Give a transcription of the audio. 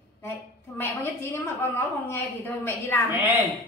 Đấy, mẹ có nhất trí, nếu mà con nói không nghe thì thôi mẹ đi làm. Mẹ.